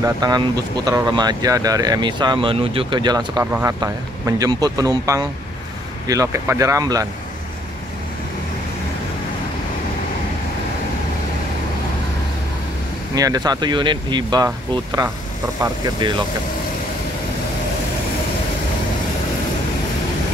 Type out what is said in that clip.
Kedatangan bus Putra Remaja dari Emisa menuju ke Jalan Soekarno-Hatta ya, menjemput penumpang di loket Paderamban. Ini ada satu unit Hibah Putra terparkir di loket.